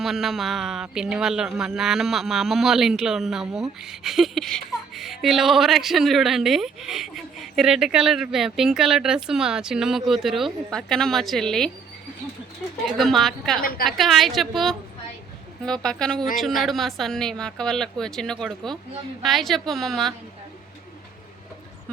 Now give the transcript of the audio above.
మొన్న మా పిన్ని వాళ్ళ, మా నాన్నమ్మ, మా అమ్మమ్మ వాళ్ళ ఇంట్లో ఉన్నాము. వీళ్ళ ఓవర్ యాక్షన్ చూడండి. Red colour, pink colour dress మా చిన్నమ్మ కూతురు, పక్కన మా చెల్లి, ఇక మా అక్క. అక్క హాయ్ చెప్పు. ఇంకో పక్కన కూర్చున్నాడు మా సన్ని, మా అక్క వాళ్ళ చిన్న కొడుకు. హాయ్ చెప్పు అమ్మమ్మ.